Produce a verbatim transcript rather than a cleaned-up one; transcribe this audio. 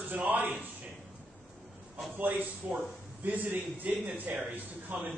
As an audience chamber, a place for visiting dignitaries to come and